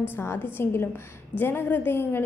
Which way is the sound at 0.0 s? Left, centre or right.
Left.